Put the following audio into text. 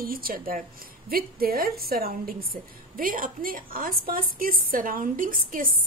Each other with their surroundings. वे अपने आसपास के सराउंडिंग्स के।